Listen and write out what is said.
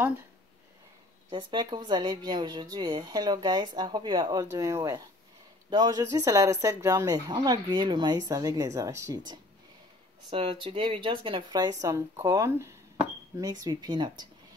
J'espère que vous allez bien aujourd'hui. Hello guys, I hope you are all doing well. Donc aujourd'hui, c'est la recette grand-mère. On va griller le maïs avec les arachides. So today we're just gonna fry some corn mixed with peanut.